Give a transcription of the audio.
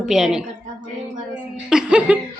રૂપિયાની.